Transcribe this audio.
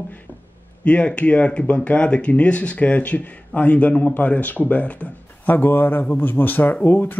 E aqui a arquibancada que nesse sketch ainda não aparece coberta. Agora vamos mostrar outro.